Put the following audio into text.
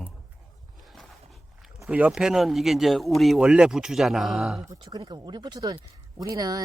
그 옆에는 이게 이제 우리 원래 부추잖아. 우리 부추 그러니까 우리 부추도 우리는.